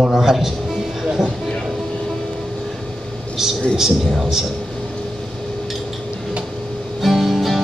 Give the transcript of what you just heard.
All right? Yeah. Serious in here all of a sudden.